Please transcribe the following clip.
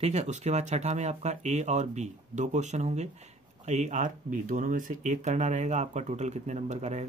ठीक है, उसके बाद छठा में आपका ए और बी दो क्वेश्चन होंगे, A R B दोनों में से एक करना रहेगा। आपका टोटल कितने नंबर का रहेगा?